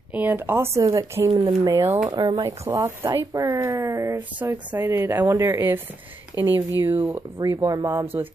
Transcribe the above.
And also that came in the mail are my cloth diapers. So excited. I wonder if any of you reborn moms with